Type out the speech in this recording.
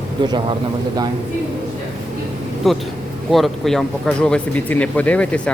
Дуже гарно виглядає. Тут коротко я вам покажу, ви собі ціни подивитеся.